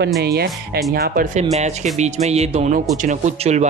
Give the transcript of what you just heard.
नहीं है। एंड यहाँ पर से मैच के बीच में ये दोनों कुछ ना कुछ चुल।